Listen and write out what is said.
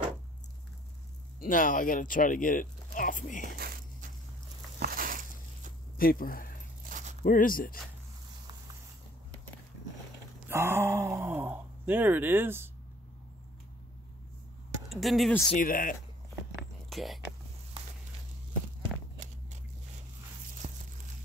Now I gotta try to get it off me. Paper. Where is it? Oh, there it is. Didn't even see that. Okay.